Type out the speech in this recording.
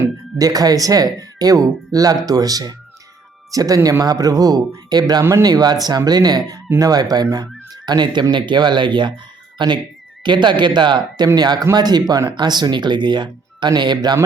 દેખાય છે એવું લાગતું હશે. ચૈતન્ય મહાપ્રભુ એ બ્રાહ્મણની વાત સાંભળીને નવાઈ પામ્યા અને તેમને કહેવા લાગ્યા અને કહેતા કહેતા તેમની આંખમાંથી પણ આંસુ નીકળી ગયા અને એ બ્રાહ્મણ.